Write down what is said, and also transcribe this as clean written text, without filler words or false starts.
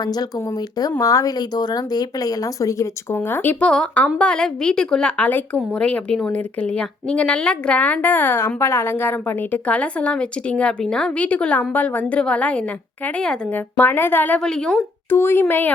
மஞ்சள் குங்குமம் இட்டு மாவிலை தோரணம் வேப்பிலை எல்லாம் சொருகி வச்சுக்கோங்க. இப்போ அம்பாளை வீட்டுக்குள்ள அழைக்கும் முறை அப்படின்னு ஒன்று இருக்கு இல்லையா? நீங்க நல்லா கிராண்டா அம்பாளை அலங்காரம் பண்ணிட்டு கலசெல்லாம் வச்சுட்டீங்க அப்படின்னா வீட்டுக்குள்ள அம்பாள் வந்துருவாளா என்ன? கிடையாதுங்க. மனதளவுலையும் தூய்மை.